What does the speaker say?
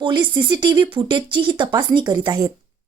Police CCTV फुटेजचीही तपासणी करीत आहेत.